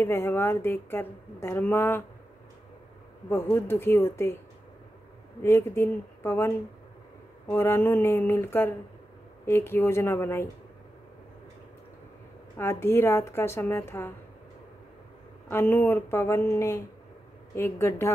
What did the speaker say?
व्यवहार देखकर धर्मा बहुत दुखी होते। एक दिन पवन और अनु ने मिलकर एक योजना बनाई। आधी रात का समय था। अनु और पवन ने एक गड्ढा।